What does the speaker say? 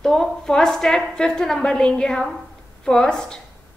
तो first step, fifth number लेंगे हम, फर्स्ट।